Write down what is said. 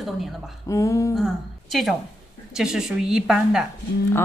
10多年了吧。这种就是属于一般的。